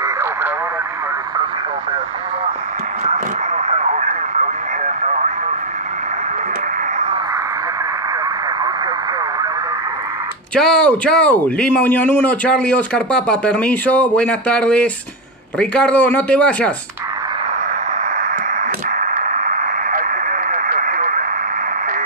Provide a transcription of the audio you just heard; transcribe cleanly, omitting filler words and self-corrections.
Operador Aníbal en práctica operativa, San José, provincia de Entre Ríos. Chau, chau. Lima Unión 1, Charlie Oscar Papa, permiso. Buenas tardes. Ricardo, no te vayas.